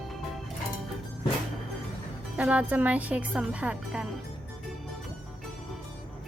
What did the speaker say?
เดี๋ยวเราจะมาเช็คสัมผัสกัน